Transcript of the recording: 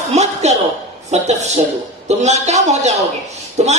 मत करो, फतफशलू, तुम नाकाम हो जाओगे। तुम्हारे।